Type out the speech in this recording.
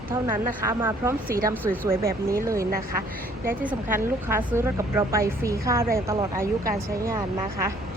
เท่านั้นนะคะ มาพร้อมสีดำสวยๆ แบบนี้เลยนะคะ และที่สำคัญลูกค้าซื้อรถกับเราไปฟรีค่าแรงตลอดอายุการใช้งานนะคะ